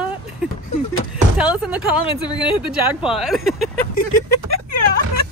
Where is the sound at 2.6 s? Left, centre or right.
Centre.